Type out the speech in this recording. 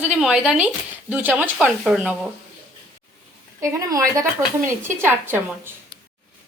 যদি ময়দা নিই 2 চামচ কর্নফ্লোর নেবো। এখানে ময়দাটা প্রথমে নিচ্ছি 4 চামচ।